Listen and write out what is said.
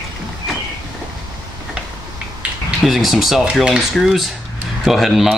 Using some self-drilling screws, go ahead and mount